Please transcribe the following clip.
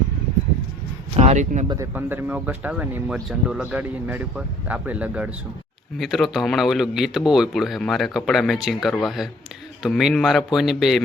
આ રીતને બધે 15મી ઓગસ્ટ આવે ને એમાં ઝંડો લગાડીએ મેળી ઉપર, તો આપણે લગાડશું. મિત્રો, તો હમણાં ઓલું ગીત બહુ ઉપડ્યું છે, મારે કપડાં મેચિંગ કરવા છે, તો મીન મારા ફોઈની બે.